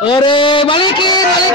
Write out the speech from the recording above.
Ore, balikin, balikin.